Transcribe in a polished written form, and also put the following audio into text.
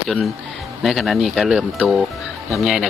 จนในขณะนี้ก็เริ่มโตเริ่มใหญ่แล้ว